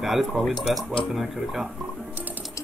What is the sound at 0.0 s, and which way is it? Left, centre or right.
Speech, centre.